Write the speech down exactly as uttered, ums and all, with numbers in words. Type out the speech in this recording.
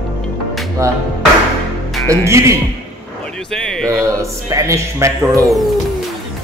Uh, Tenggiri. What do you say? The Spanish mackerel.